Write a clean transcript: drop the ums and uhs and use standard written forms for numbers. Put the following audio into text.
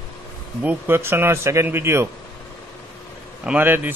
বুক কোয়েকশনর second video. আমারে।